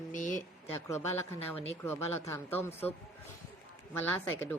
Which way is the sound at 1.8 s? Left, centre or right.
Centre.